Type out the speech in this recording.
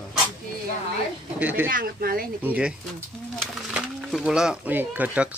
Nggih, anget malih niki. Nggih. Bu, kula mie godhog.